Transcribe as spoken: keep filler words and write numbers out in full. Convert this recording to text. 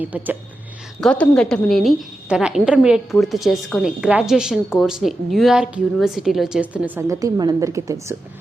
నేపథ్యం. గౌతమ్ ఘట్టమనేని తన ఇంటర్మీడియట్ పూర్తి చేసుకుని గ్రాడ్యుయేషన్ కోర్స్ని న్యూయార్క్ యూనివర్సిటీలో చేస్తున్న సంగతి మనందరికీ తెలుసు.